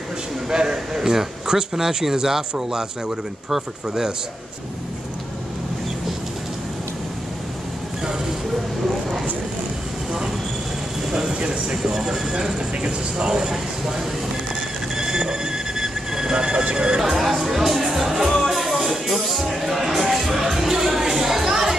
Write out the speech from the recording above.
Pushing the better. Yeah. Chris Panacci and his afro last night would have been perfect for this. It doesn't get a signal. I think it's a stall. I'm not touching it. Oops.